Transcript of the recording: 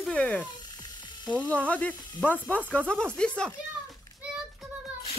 Gibi. Allah, hadi bas bas, gaza bas Nisa. Bir dakika baba.